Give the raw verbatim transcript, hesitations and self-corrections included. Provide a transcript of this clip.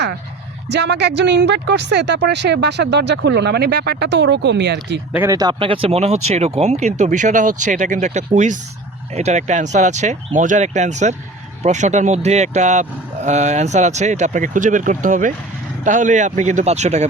যে আমাকে একজন ইনভাইট করছে, তারপরে সে বাসার দরজা খুললো না, মানে ব্যাপারটা তো ওরকমই আর কি। দেখেন, এটা আপনার কাছে মনে হচ্ছে এরকম, কিন্তু বিষয়টা হচ্ছে এটা কিন্তু একটা কুইজ, এটার একটা অ্যান্সার আছে, মজার একটা অ্যান্সার। প্রশ্নটার মধ্যে একটা অ্যান্সার আছে, এটা আপনাকে খুঁজে বের করতে হবে, তাহলে আপনি কিন্তু পাঁচশো টাকা।